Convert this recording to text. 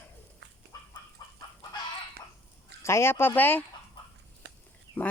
Kaya pa ba?